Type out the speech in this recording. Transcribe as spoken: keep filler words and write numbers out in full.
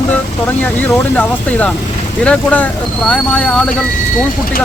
തുടങ്ങിയ ഈ റോഡിന്റെ അവസ്ഥ ഇതാണ്. ഇതിലെ കൂടെ പ്രായമായ ആളുകൾ, സ്കൂൾ കുട്ടികൾ.